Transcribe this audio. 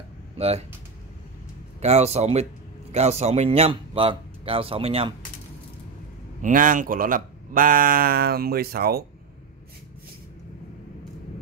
Đây. Cao 60, cao 65, vâng, cao 65. Ngang của nó là 36.